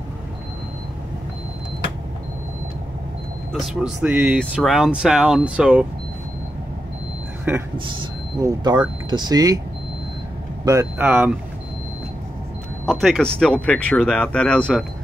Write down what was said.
This was the surround sound, so it's a little dark to see, but I'll take a still picture of that. That has a